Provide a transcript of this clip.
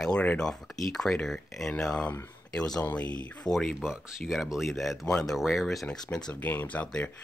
I ordered it off of eCrater, and it was only 40 bucks. You gotta believe that. One of the rarest and expensive games out there.